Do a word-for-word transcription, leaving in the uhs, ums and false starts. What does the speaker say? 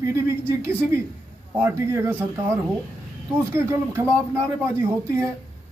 PDP की किसी भी पार्टी की अगर सरकार हो तो उसके खिलाफ नारेबाजी होती है।